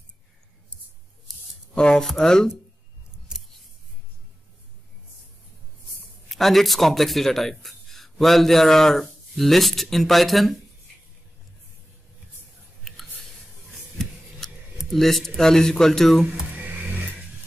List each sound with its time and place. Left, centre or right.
2.0 s speech: centre
3.3 s scissors: centre
6.2 s speech: centre
12.8 s a sound: centre
15.0 s speech: centre
16.5 s music: right
16.9 s dog: right